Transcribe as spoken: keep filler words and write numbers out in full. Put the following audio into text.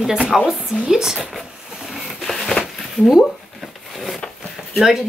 Wie das aussieht. Uh. Leute,